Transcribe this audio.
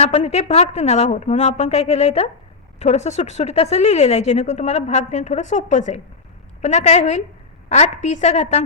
आपण इथे भाग देणार आहोत, म्हणून आपण काय केलं आहे तर थोडंसं सुटसुटीत असं लिहिलेलं आहे, जेणेकरून तुम्हाला भाग देणं थोडं सोपं जाईल. पुन्हा काय होईल? 8 पीचा घातांक.